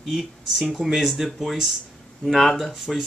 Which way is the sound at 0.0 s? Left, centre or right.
Centre.